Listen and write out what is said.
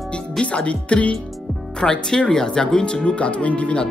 These are the three criteria they are going to look at when giving